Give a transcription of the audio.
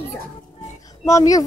Mom, you're.